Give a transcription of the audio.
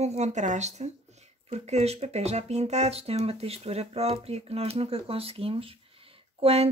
Contraste, porque os papéis já pintados têm uma textura própria que nós nunca conseguimos quando